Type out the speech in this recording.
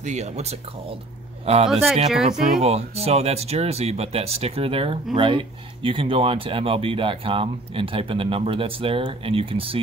The what's it called? The stamp jersey? Of approval. Yeah. So that's jersey, but that sticker there, right? You can go on to MLB.com and type in the number that's there, and you can see.